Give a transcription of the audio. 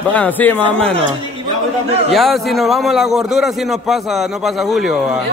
Bueno, sí, más o menos. Ya si nos vamos a la gordura, sí nos pasa, no pasa Julio. Va.